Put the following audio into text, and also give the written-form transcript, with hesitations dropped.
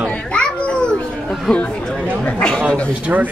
Oh, he's doing.